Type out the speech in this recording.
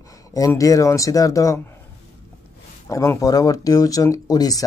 ଏନ୍ଡିଏର ଅଂଶୀଦାର ଦଳ ଏବଂ ପରବର୍ତ୍ତୀ ହେଉଛନ୍ତି ଓଡ଼ିଶା।